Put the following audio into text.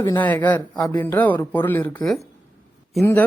விநாயகர் அப்படின்ற ஒரு பொருள் இருக்கு. இந்த